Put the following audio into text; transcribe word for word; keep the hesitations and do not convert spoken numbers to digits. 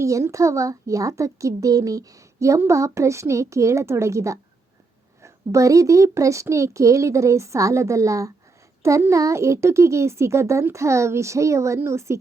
ಎಂಥವ, ಯಾತಕ್ಕಿದ್ದೇನೆ ಎಂಬ ಪ್ರಶ್ನೆ ಕೇಳತೊಡಗಿದ. ಬರಿದೇ ಪ್ರಶ್ನೆ ಕೇಳಿದರೆ ಸಾಲದಲ್ಲ, ತನ್ನ ಎಟುಕಿಗೆ ಸಿಗದಂಥ ವಿಷಯವನ್ನು.